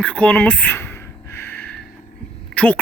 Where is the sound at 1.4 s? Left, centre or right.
Left.